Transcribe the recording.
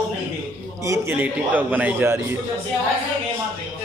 ईद के लिए टिकटॉक बनाई जा रही है।